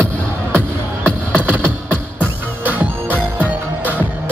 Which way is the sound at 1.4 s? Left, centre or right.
Right.